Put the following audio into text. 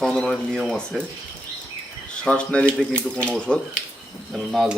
খাওয়ানোর অনেক নিয়ম আছে। শ্বাসনালীতে কিন্তু কোনো ওষুধ যেন না যায়।